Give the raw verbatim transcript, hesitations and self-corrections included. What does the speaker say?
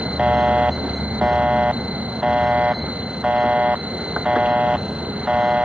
(no speech)